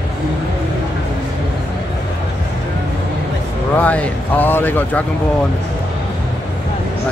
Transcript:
Right, oh, they got Dragonborn.